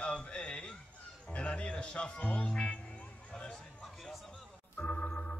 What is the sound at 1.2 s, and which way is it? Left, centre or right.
Speech, left.